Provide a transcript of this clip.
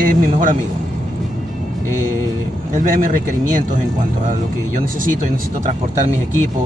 Es mi mejor amigo. Él ve mis requerimientos en cuanto a lo que yo necesito. Yo necesito transportar mis equipos.